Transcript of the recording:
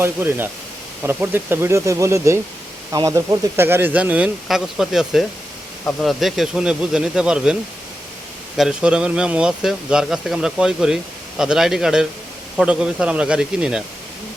করি না। আমরা প্রত্যেকটা ভিডিওতে বলে দিই, আমাদের প্রত্যেকটা গাড়ি জেনুইন কাগজপাতি আছে, আপনারা দেখে শুনে বুঝে নিতে পারবেন। গাড়ির শোরুমের মেমো আছে, যার কাছ থেকে আমরা ক্রয় করি তাদের আইডি কার্ডের ফটোকপি ছাড়া আমরা গাড়ি কিনি না।